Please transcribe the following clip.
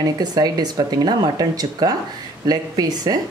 எனக்கு side dish பார்த்தீங்கன்னா mutton சுக்கா, leg piece.